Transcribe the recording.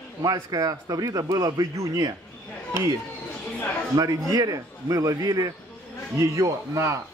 Майская ставрида была в июне. И на ривьере мы ловили ее на